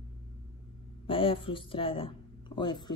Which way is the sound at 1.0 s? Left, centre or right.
Centre.